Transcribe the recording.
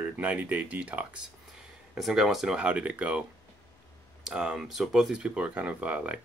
90-day detox. And some guy wants to know, how did it go? So both these people are kind of like,